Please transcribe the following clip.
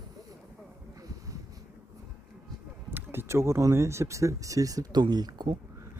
뒤쪽으로는 실습동이 있고.